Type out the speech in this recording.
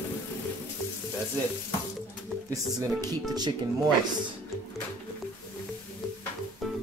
That's it. This is going to keep the chicken moist.